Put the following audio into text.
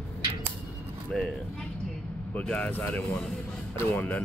Man. But guys, I didn't want nothing.